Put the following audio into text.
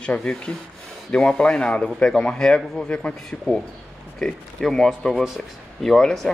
Já viu que deu uma aplainada. Eu vou pegar uma régua e vou ver como é que ficou, ok? E eu mostro pra vocês. E olha se a